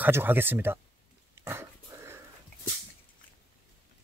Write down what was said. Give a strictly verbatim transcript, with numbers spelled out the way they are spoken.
가져가겠습니다.